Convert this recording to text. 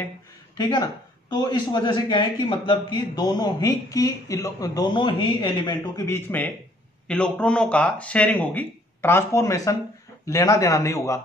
ठीक है ना। तो इस वजह से क्या है कि मतलब कि दोनों ही एलिमेंटों के बीच में इलेक्ट्रॉनों का शेयरिंग होगी, ट्रांसफॉर्मेशन लेना देना नहीं होगा।